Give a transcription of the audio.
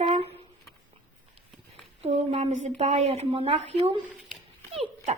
Tu mamy z Bayern Monachium. I tak.